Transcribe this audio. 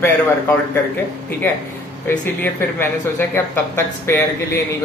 Spare workout करके, ठीक है। तो इसीलिए फिर मैंने सोचा कि अब तब तक स्पेयर के लिए नहीं।